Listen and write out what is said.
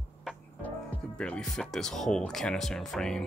Could barely fit this whole canister in frame.